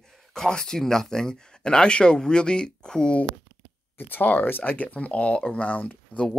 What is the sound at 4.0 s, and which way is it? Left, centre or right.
Speech, left.